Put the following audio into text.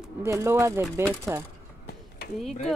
The lower the better. There you go.